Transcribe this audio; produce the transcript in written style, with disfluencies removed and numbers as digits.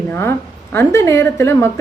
அந்த நேரத்தில் மக்கள்.